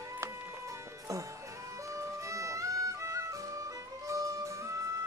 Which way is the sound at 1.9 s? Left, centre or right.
Right.